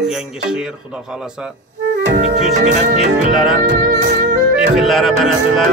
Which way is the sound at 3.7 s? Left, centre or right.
Right.